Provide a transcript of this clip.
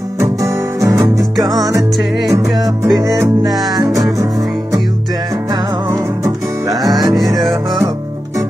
It's gonna take a bit not to feel down. Light it up.